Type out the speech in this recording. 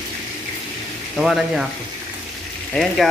Tawanan niya ako. Ayan guys.